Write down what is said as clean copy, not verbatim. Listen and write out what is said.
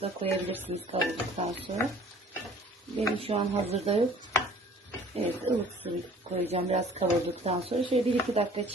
Da koyabilirsiniz kavurduktan sonra. Benim şu an hazırda yok. Evet, ılık su koyacağım biraz kavurduktan sonra. Şöyle 1-2 dakika.